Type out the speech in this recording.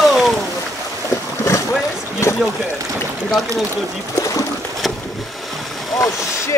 Where is he? You'll be okay. You're not gonna go deep though. Oh shit!